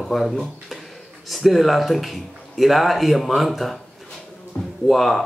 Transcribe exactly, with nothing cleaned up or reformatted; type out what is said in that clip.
Ku aragno sideed iyo labaatankii ilaa iyo maanta waa.